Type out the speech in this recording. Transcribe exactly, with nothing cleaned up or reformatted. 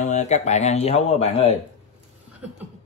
Các bạn ăn dưa hấu các bạn ơi.